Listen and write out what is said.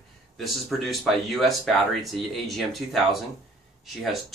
This is produced by US Battery. It's the AGM 2000. She has